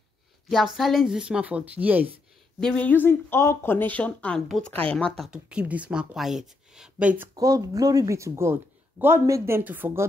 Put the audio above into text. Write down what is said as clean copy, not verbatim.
They have silenced this man for years. They were using all connection and both Kayamata to keep this man quiet. But God, glory be to God. God make them to forget.